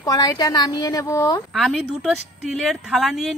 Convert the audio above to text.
কড়াইটা নামিয়ে নেব। আমি দুটো স্টিলের থালা নিয়ে